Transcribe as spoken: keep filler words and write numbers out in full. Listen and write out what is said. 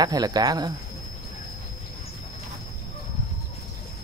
Hay là cá nữa.